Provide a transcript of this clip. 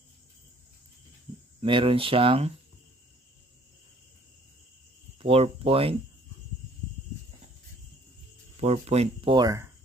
Meron siyang 4.4.